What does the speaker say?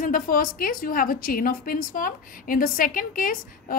In the first case, you have a chain of pins formed. In the second case,